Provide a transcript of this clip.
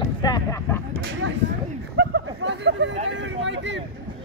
My team.